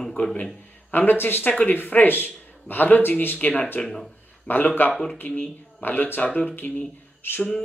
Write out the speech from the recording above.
করবেন। আমরা চেষ্টা করি ফ্রেশ ভালো জিনিস কেনার জন্য, ভালো কাপড় কিনি, ভালো চাদর কিনি, সুন্দর।